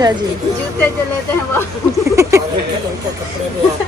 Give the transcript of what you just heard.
जी। जूते जो लेते हैं वो।